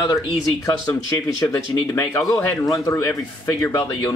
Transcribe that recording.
Another easy custom championship that you need to make. I'll go ahead and run through every figure belt that you'll